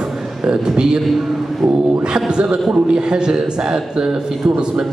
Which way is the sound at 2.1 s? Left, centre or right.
Centre.